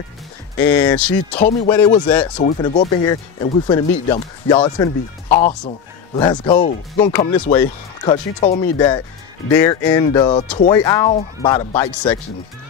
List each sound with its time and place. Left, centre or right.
0.6 s speech: centre
1.4 s speech: left
6.5 s speech: left
7.1 s speech: centre